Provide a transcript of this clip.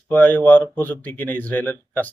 War প্রযুক্তি কিনে ইসরায়েলের কাছ।